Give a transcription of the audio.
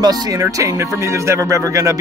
Must-see entertainment for me. There's never ever gonna be.